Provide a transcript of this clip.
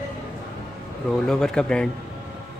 Roll over का brand.